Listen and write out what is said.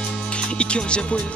Y que hoy he vuelto.